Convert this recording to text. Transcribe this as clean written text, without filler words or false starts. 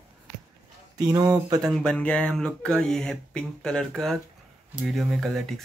तीनों पतंग बन गया है हम लोग का। ये है पिंक कलर का, वीडियो में कलर ठीक।